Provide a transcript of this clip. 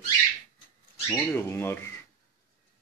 Ne oluyor bunlar?